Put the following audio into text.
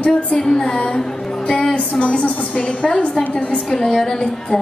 At siden det er så mange som skal spille i kveld, så tenkte jeg at vi skulle gjøre en litt.